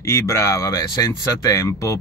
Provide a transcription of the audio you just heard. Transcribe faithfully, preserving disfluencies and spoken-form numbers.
Ibra, vabbè, senza tempo.